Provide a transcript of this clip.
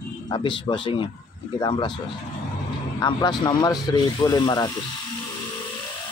Habis bosingnya. Ini kita amplas, bos. Amplas nomor 1500.